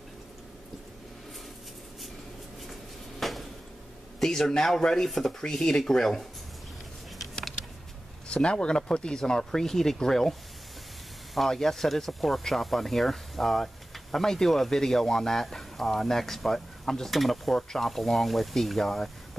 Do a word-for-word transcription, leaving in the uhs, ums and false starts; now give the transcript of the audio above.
These are now ready for the preheated grill. So now we're gonna put these in our preheated grill. Uh, yes, that is a pork chop on here. Uh, I might do a video on that, uh, next, but I'm just doing a pork chop along with the uh,